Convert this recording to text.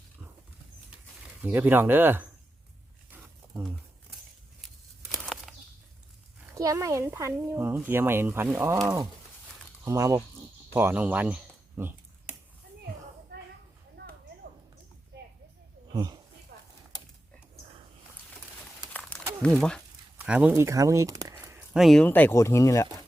นี่เด้อพี่น้องเด้อ เกียร์ใหม่มันพันอยู่ อ๋อเกียร์ใหม่เอ็นพันอ๋อ เอามาบ่ พ่อน้องวันนี่ นี่ นี่บ่หาเบิ่งอีกหาเบิ่งอีก นี่อยู่ตรงใต้โขดหินนี่แหละ